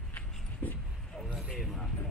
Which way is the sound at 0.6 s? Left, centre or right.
Left.